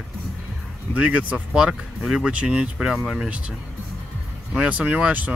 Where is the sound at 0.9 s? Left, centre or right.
Centre.